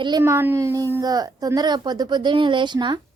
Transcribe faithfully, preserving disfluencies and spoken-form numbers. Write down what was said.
Early morning తొందరగా పొద్దు పొద్దున్నే లేచిన.